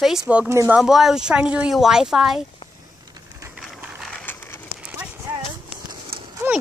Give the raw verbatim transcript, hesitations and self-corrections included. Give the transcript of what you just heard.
Facebook, remember I was trying to do your Wi-Fi? What? Oh my.